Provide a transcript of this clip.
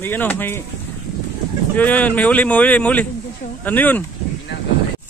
May ano, may... Yun, may huli, may huli, may huli. Ano yun?